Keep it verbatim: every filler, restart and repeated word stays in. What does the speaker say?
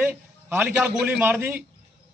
हाल क्या गोली मार दी।